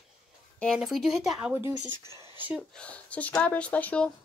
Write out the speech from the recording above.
And if we do hit that, I will do a subscriber special.